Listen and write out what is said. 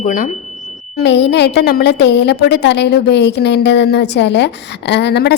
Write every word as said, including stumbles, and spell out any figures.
ഗുണം. മെയിനായിട്ട് നമ്മൾ തേയിലപ്പൊടി തലയിൽ ഉപയോഗിക്കുന്നതിന്റെതെന്ന് വെച്ചാൽ നമ്മുടെ.